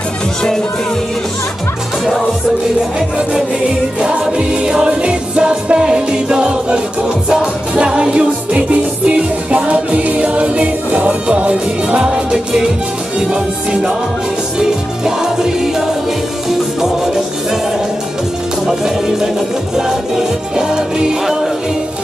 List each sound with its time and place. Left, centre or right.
4.0 s music: centre
18.7 s music: centre